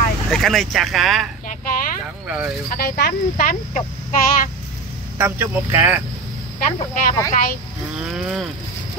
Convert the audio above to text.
Thì cái này chả cá. Chả cá. Đúng rồi. Ở đây 80k. 80 một k. 80k một cây. Ừ.